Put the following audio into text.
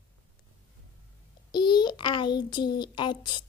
E I G H.